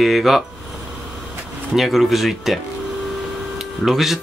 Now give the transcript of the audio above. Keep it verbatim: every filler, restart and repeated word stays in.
がにひゃくろくじゅういってん、ろくじゅっ